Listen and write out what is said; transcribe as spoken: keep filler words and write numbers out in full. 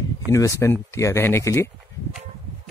Investment या रहने के लिए।